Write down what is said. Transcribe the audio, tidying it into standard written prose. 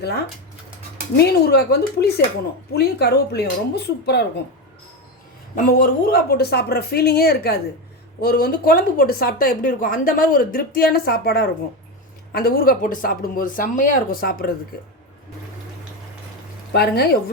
மீன் ஊறுகாய்க்கு வந்து புளி சேர்க்கணும். புளியும் கருவேப்பிலையும் ரொம்ப சூப்பராக இருக்கும். நம்ம ஒரு ஊறுகாய் போட்டு சாப்பிட்ற ஃபீலிங்கே இருக்காது. ஒரு வந்து குழம்பு போட்டு சாப்பிட்டா எப்படி இருக்கும், அந்த மாதிரி ஒரு திருப்தியான சாப்பாடாக இருக்கும். அந்த ஊறுகாய் போட்டு சாப்பிடும்போது செம்மையாக இருக்கும் சாப்பிட்றதுக்கு. பாருங்கள் எவ்வளோ.